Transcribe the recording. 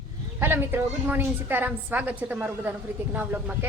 Hello મિત્રો, good morning, Sitaram. સ્વાગત છે તમારું બધાનું ફરીથી એક નવા બ્લોગમાં.